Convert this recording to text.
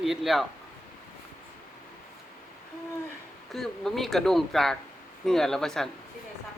อิดแล้ว คือบ่มีกระด้งตากเนื้อแล้วว่าซั่น สิได้ซัก